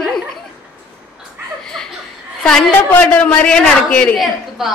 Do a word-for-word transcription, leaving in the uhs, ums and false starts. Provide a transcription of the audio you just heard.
சண்டை போடுற மாதிரியே நடக்கேடி. இருக்குப்பா.